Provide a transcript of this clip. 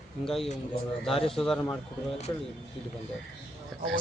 ಹಿಂಗಾಗಿ ಒಂದು ದಾರಿ ಸುಧಾರಣೆ ಮಾಡಿಕೊಡ್ಬೇಕು ಅಂತೇಳಿ ಇಲ್ಲಿ ಬಂದೇವೆ.